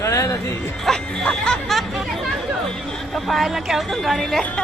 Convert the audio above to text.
ગણ્યા નથી. તો પાયલને કેવું તું ગણી લે.